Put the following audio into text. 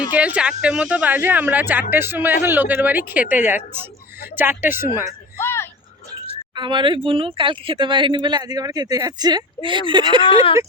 বিকেল 4টের মতো বাজে, আমরা 4টের সময় এখন লোকের বাড়ি খেতে যাচ্ছি। 4টের সময়। আমার ওই বুনু কালকে খেতে পারেনি বলে আজকে আবার খেতে যাচ্ছে।